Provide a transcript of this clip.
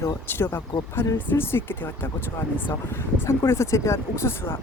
치료받고 팔을 쓸 수 있게 되었다고 좋아하면서 산골에서 재배한 옥수수와